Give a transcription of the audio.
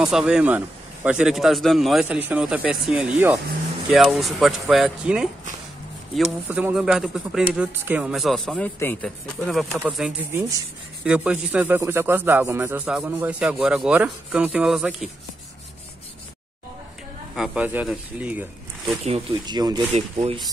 Um salve aí, mano. O parceiro aqui tá ajudando nós, tá lixando outra pecinha ali, ó. Que é o suporte que vai aqui, né? E eu vou fazer uma gambiarra depois pra prender de outro esquema. Mas, ó, só no 80. Depois nós vamos passar pra 220. E depois disso nós vamos começar com as d'água. Mas as d'água não vai ser agora, porque eu não tenho elas aqui. Rapaziada, se liga. Tô aqui em outro dia, um dia depois.